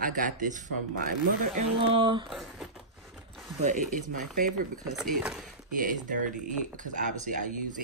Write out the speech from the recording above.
I got this from my mother-in-law, but it is my favorite because it's dirty because obviously I use it.